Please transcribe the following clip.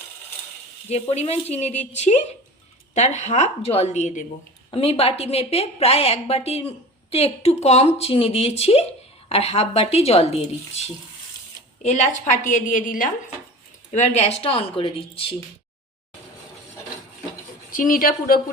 যে পরিমাণ চিনি দিচ্ছি তার হাফ জল দিয়ে দেব। আমি বাটি মেপে প্রায় এক বাটিতে একটু কম চিনি দিয়েছি আর হাফ বাটি জল দিয়ে দিচ্ছি। এলাচ ফাটিয়ে দিয়ে দিলাম। এবার গ্যাসটা অন করে দিচ্ছি। চিনিটা পুরোপুরি।